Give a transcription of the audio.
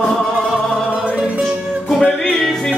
Como ele.